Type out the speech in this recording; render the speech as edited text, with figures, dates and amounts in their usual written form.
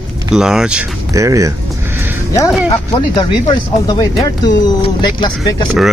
Large area. Yeah, actually the river is all the way there to Lake Las Vegas.